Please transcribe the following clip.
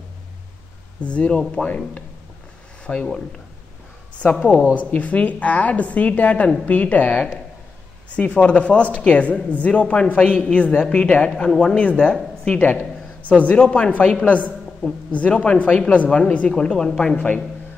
0.5 volt. Suppose if we add CTAT and PTAT, see for the first case 0.5 is the PTAT and 1 is the CTAT. So 0.5 plus 0.5 plus 1 is equal to 1.5.